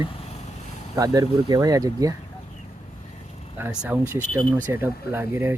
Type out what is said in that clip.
કાદરપુર કહેવાય આ જગ્યા. આ સાઉન્ડ સિસ્ટમનો સેટઅપ લાગી રહ્યો.